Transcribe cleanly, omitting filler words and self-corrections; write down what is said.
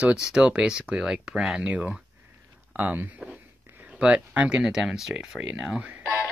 So it's still basically like brand new. But I'm going to demonstrate for you now.